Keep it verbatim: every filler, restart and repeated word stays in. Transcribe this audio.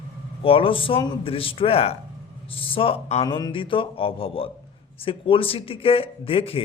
কলসং দৃষ্ট্বা স আনন্দিত অভবৎ। সে কলসিটিকে দেখে।